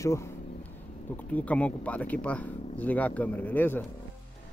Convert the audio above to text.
Tô tudo com a mão ocupada aqui pra desligar a câmera, beleza?